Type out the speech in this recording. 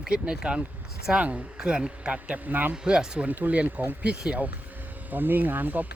คิดในการสร้างเขื่อนกักเก็บน้ำเพื่อสวนทุเรียนของพี่เขียว ตอนนี้งานก็